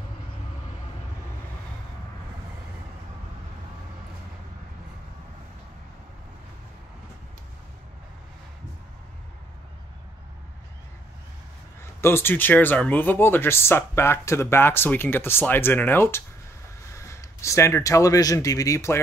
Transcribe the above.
Those two chairs are movable. They're just sucked back to the back so we can get the slides in and out. Standard television, DVD player.